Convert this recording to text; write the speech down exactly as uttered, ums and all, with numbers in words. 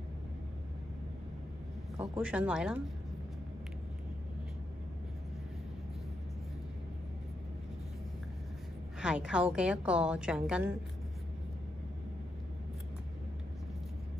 個 cushion 位啦，鞋扣嘅一個橡筋。